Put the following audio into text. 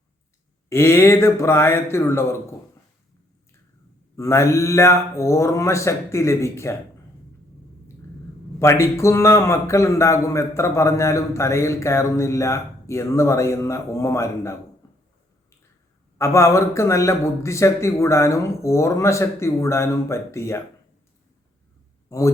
ഏത് പ്രായത്തിലുള്ളവർക്കും നല്ല ഓർമ്മശക്തി ലഭിക്കാൻ, പഠിക്കുന്ന മക്കളുണ്ടാകും, എത്ര പറഞ്ഞാലും തലയിൽ കയറുന്നില്ല എന്ന് പറയുന്ന ഉമ്മമാരുണ്ടാകും. അപ്പോൾ അവർക്ക് നല്ല ബുദ്ധിശക്തി കൂടാനും ഓർമ്മശക്തി കൂടാനും പറ്റിയ.